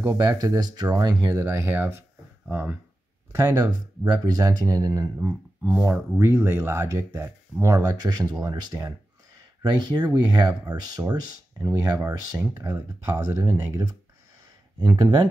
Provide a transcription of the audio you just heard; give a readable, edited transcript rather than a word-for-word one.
Go back to this drawing here that I have, kind of representing it in more relay logic that more electricians will understand. Right here we have our source and we have our sink. I like the positive and negative. In